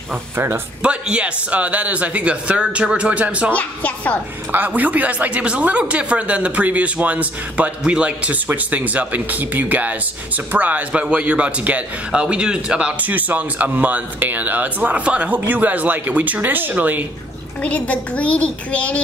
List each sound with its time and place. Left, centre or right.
0.8 s speech: centre
3.5 s a child's voice: centre
4.5 s speech: right
13.0 s speech: right
17.6 s a child's voice: centre